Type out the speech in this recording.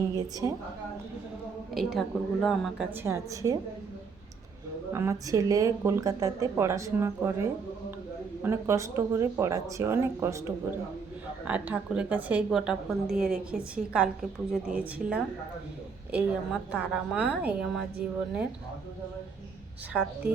গেছে। এই ঠাকুরগুলো আমার কাছে আছে। আমার ছেলে কলকাতাতে পড়াশোনা করে, অনেক কষ্ট করে পড়াচ্ছি, অনেক কষ্ট করে। আর ঠাকুরের কাছে এই গোটা ফল দিয়ে রেখেছি, কালকে পুজো দিয়েছিলাম। এই আমার তারা মা, এই আমার জীবনের সাথী।